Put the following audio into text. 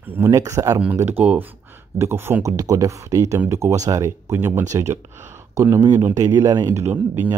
Mu nekk sa arme, nga di ko fonk, di ko def, te itam di ko wasaare pour ñëpp mën see jot. Kon nag mu ngi doon tey lii laa leen indiloon di ñaan.